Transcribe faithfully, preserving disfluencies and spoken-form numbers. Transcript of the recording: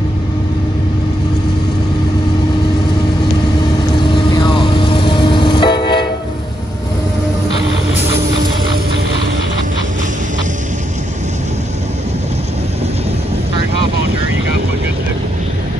All right, hop on, Jerry. You guys look good too.